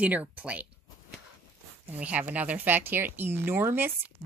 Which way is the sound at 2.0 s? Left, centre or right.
Right.